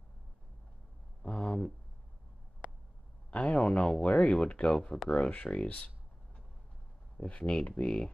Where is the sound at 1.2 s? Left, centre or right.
Left.